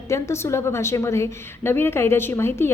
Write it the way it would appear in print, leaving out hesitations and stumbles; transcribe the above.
अत्यंत सुलभ भाषेमध्ये नवीन कायद्याची माहिती.